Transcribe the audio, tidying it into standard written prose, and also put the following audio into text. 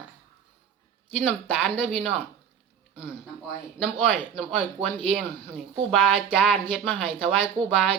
กินน้ำตาลเด้อพี่น้อง น้ำอ้อย น้ำอ้อย น้ำอ้อยกวนเองนี่ครูบาอาจารย์เฮ็ดมาให้ถวายครูบา